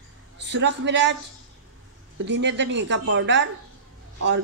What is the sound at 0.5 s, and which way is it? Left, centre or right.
Speech, right.